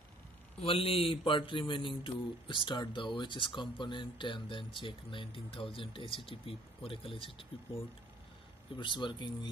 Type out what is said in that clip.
Only part remaining to start the OHS component and then check 19,000 HTTP Oracle HTTP port. If it's working.